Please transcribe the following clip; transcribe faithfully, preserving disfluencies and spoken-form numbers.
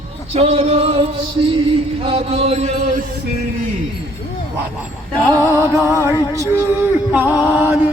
철없이 가버렸으니 왔다 갈 줄 아는.